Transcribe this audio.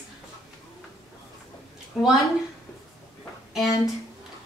1 and.